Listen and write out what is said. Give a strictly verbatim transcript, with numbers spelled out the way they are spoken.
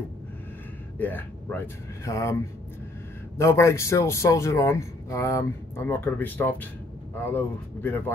Yeah, right. Um, no, but I still soldier on. Um, I'm not gonna be stopped, although we've been advised.